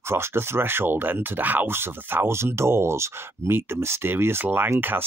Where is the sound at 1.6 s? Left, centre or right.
Right.